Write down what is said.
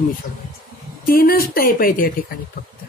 तुम्ही सोडवायचं. तीनच टाईप आहेत या ठिकाणी फक्त.